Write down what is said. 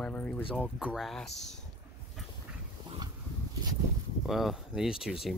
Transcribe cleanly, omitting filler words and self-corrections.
It was all grass. Well, these two seem